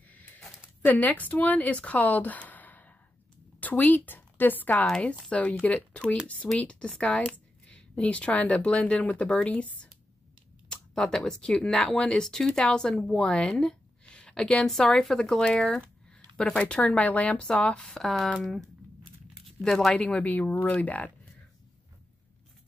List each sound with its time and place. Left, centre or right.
0.0 s a sound: left
0.8 s a woman's voice: left
4.8 s speech: centre
5.3 s speech: left
10.7 s speech: centre
16.1 s a sound: centre
16.5 s speech: left
17.8 s speech: centre
20.2 s speech: left